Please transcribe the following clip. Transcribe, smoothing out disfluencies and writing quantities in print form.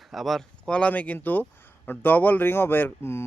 আবার কলামে কিন্তু ডবল রিংও বের।